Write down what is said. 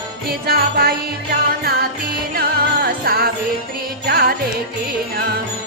जिजाबाईच्या नातीनं, सावित्रीच्या लेकीनं.